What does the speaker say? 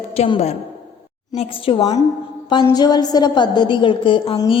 September. Next one, പഞ്ചവത്സര പദ്ധതികൾക്ക്.